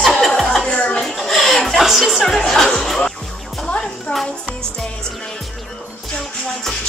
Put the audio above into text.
That's just sort of a lot of brides these days, when they don't want to